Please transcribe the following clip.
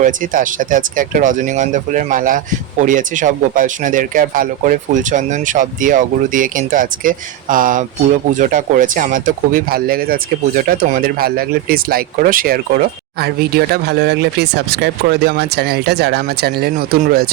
করেছি। তার সাথে আজকে একটা রজনীগন্ধা ফুলের মালা পরিয়েছি সব গোপাল সোনাদেরকে, আর ভালো করে ফুলচন্দন সব দিয়ে অগুরু দিয়ে কিন্তু আজকে পুরো পুজোটা করেছি। আমার তো খুবই ভালো লেগেছে আজকে পুজোটা। তোমাদের ভালো লাগলে প্লিজ লাইক করো, শেয়ার করো, আর ভিডিওটা ভালো লাগলে প্লিজ সাবস্ক্রাইব করে দিও আমার চ্যানেলটা, যারা আমার চ্যানেলে নতুন রয়েছে।